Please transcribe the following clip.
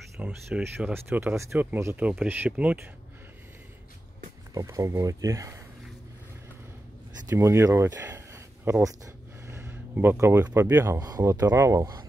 Что он все еще растет, растет. Может его прищипнуть, попробовать и стимулировать рост боковых побегов, латералов.